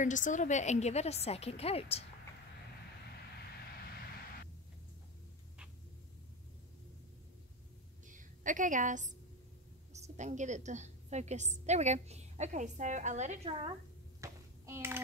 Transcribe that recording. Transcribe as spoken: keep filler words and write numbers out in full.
In just a little bit and give it a second coat. Okay guys, let's see if I can get it to focus. There we go. Okay, so I let it dry and